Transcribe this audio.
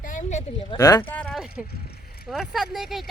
Time નથી રહ્યો. હે? વરસાદ આવે, વરસાદ નહીં કઈ.